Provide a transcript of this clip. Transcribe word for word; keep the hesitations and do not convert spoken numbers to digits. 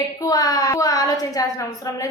ఎక్కువ ఎక్కువ ఆలోచించాల్సిన అవసరం లేదు.